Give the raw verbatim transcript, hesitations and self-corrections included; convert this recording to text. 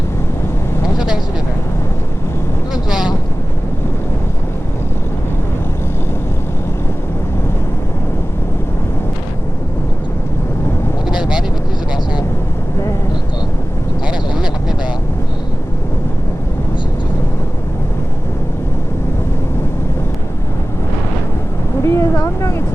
당실당실이네. 이건 좋아. 오토바이 많이 눕히지 마소. 네. 그러니까. 바로 골로 갑니다. 진짜. 우리에서 한 명이.